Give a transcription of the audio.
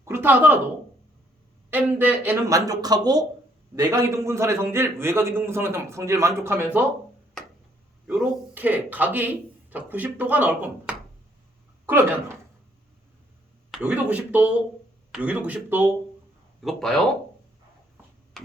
그렇다 하더라도 M 대 N은 만족하고 내각 이등분선의 성질, 외각 이등분선의 성질 만족하면서 요렇게 각이 자 90도가 나올 겁니다. 그러면 여기도 90도, 여기도 90도, 이것 봐요.